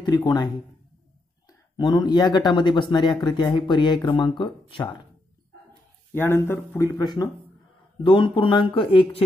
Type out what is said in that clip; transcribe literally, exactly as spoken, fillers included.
त्रिकोण आहे, म्हणून या गटामध्ये बसणारी आकृती आहे पर्याय क्रमांक चार. यानंतर पुढील प्रश्न दोन पूर्णांक एक.